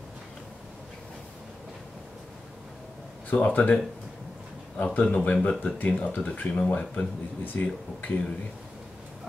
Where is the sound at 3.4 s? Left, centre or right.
Left.